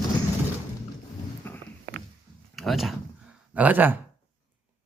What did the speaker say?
나가자. 나가자.